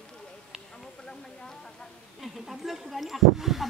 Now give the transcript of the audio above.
Tablo ko gani ako.